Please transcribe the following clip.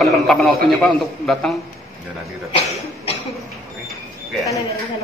Penetapan waktunya Pak untuk datang? Ya nanti kita tunggu. Oke. Ya.